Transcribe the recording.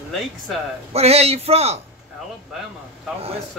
Lakeside. Where the hell you from? Alabama, top west.